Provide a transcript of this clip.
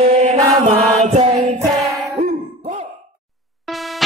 Nama ceng ceng.